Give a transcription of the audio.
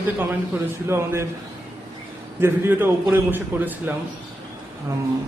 Comment করেছিল আমাদের যে ভিডিওটা উপরে বসে করেছিলাম।